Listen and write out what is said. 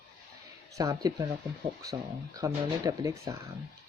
30 ธันวาคม 62 คำนวณเลขดับเป็นเลข3